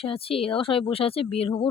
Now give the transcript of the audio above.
আছি, এরাও সবাই বসে আছে, বের হবো।